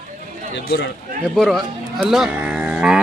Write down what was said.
ಹೆಬ್ಬೂರು. ಹೆಬ್ಬೂರು. ಅಲ್ಲೋ?